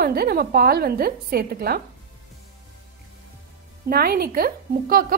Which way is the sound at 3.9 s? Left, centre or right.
Right.